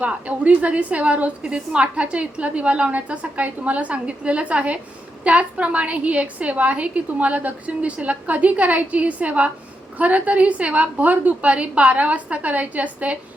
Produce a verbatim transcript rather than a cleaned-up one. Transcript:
एवढी जरी सेवा रोज केली, माठाच्या इथला दिवा लावण्याचा सकाळी तुम्हाला सांगितलेलंच आहे. त्याचप्रमाणे ही एक सेवा आहे की तुम्हाला दक्षिण दिशेला कधी करायची ही सेवा. खरं तर ही सेवा भर दुपारी बारा वाजता करायची असते.